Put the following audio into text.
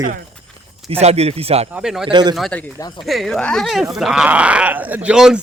T shirt দিয়েছে, T shirt. হবে 9 তারিখে, 9 তারিখে ডান্স হবে। জন।